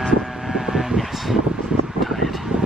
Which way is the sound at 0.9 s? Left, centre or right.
Centre.